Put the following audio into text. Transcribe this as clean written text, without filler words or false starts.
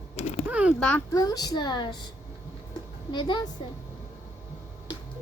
Bantlamışlar. Nedense.